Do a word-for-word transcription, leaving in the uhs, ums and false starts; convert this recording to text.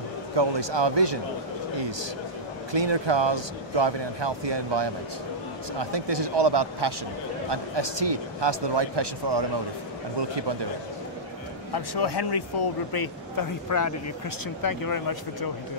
Goal is, our vision is cleaner cars driving in a healthier environment. So I think this is all about passion, and S T has the right passion for automotive and will keep on doing it. I'm sure Henry Ford would be very proud of you, Christian. Thank you very much for talking to us.